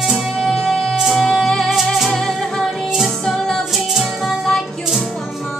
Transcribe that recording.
Honey, you're so lovely and I like you.